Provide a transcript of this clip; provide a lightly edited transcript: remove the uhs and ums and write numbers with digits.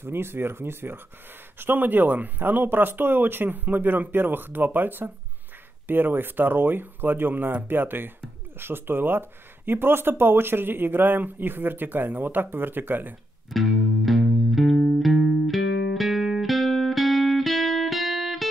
Вниз, вверх, вниз, вверх. Что мы делаем? Оно простое очень. Мы берем первых два пальца. Первый, второй, кладем на пятый, шестой лад. И просто по очереди играем их вертикально. Вот так по вертикали.